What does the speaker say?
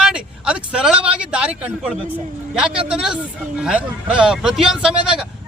ಮಾಡಿ ಅದಕ್ಕೆ ಸರಳವಾಗಿ ದಾರಿ ಕಂಡುಕೊಳ್ಬೇಕು ಸರ್. ಯಾಕಂತಂದ್ರೆ ಪ್ರತಿಯೊಂದು ಸಮಯದಾಗ.